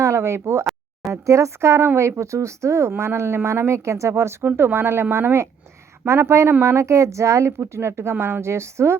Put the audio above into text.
వైపు, తిరస్కారం వైపు చూస్తూ మనల్ని మనమే కించపరుచుకుంటూ, మనల్ని మనమే, మన పైన మనకే జాలి పుట్టినట్టుగా మనం చేస్తూ.